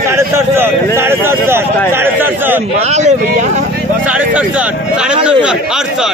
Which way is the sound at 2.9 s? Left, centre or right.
Right.